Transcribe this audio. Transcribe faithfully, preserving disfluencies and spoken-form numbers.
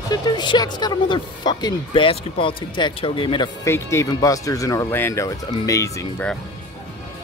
Dude, Shaq's got a motherfucking basketball tic-tac-toe game at a fake Dave and Buster's in Orlando. It's amazing, bro.